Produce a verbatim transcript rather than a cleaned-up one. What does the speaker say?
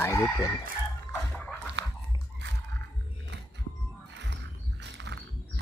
ายเหลือเกิน